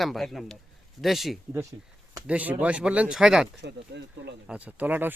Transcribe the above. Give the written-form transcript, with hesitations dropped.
Number. এক number. দেশি। দেশি। দেশি, বয়স বললেন 6 দাঁত। 6 দাঁত, এই যে তোলা দেখেন। আচ্ছা, তলাটাও।